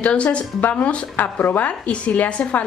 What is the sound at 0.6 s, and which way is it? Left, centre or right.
Speech, left.